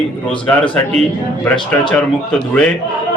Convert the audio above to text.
रोजगारसाठी भ्रष्टाचारमुक्त धुळे.